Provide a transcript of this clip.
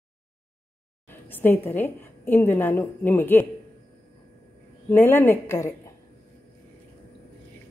ಸ್ನೇಹಿತರೆ, ಇಂದು ನಾನು ನಿಮಗೆ ನೆಲನೆಕ್ಕರೆ.